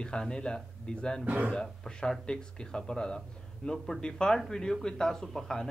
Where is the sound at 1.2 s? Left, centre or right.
Right.